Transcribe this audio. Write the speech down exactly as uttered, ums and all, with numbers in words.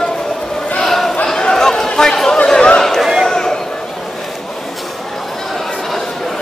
형 급할 거 없어요.